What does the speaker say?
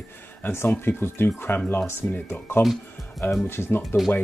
And some pupils do cram lastminute.com, which is not the way